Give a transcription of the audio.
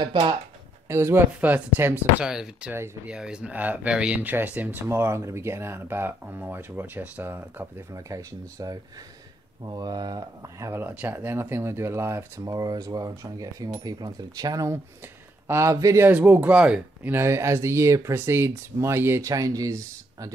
But it was worth the first attempt. I'm sorry if today's video isn't very interesting. Tomorrow I'm going to be getting out and about on my way to Rochester, a couple of different locations. So we'll have a lot of chat then. I think I'm going to do a live tomorrow as well and try and get a few more people onto the channel. Videos will grow, you know, as the year proceeds. My year changes. I do.